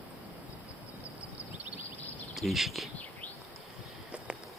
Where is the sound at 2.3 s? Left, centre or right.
Centre.